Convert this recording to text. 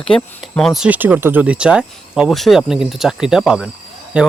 মহান সৃষ্টিকর্তা যদি চায় অবশ্যই আপনি কিন্তু চাকরিটা পাবেন। এবং